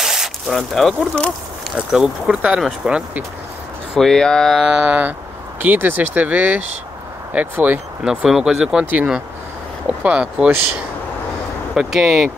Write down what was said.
Pronto, ela cortou. Acabou por cortar, mas pronto. Foi a quinta, sexta vez é que foi. Não foi uma coisa contínua. Opa, pois, para quem